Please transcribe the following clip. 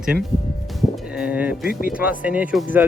Büyük bir ihtimal seneye çok güzel.